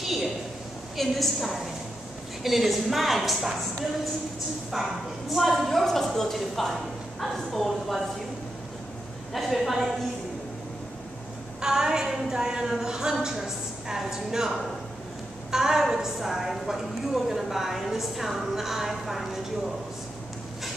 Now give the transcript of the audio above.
Here in this garden, and it is my responsibility to find it. Why is it your responsibility to find it? I'm just old as was you. Now you better find it easy. I am Diana the Huntress, as you know. I will decide what you are going to buy in this town when I find the jewels.